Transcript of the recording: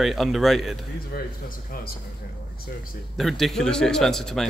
Very underrated. These are very expensive cars to maintain, like seriously. They're ridiculously expensive to maintain.